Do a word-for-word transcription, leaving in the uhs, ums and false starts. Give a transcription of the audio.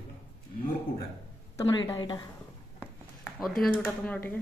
ମୋର କୋଉଟା? ତମର ଏଇଟା ଏଇଟା ଅଧିକା ଯୋଉଟା ତମର ଟିକେ।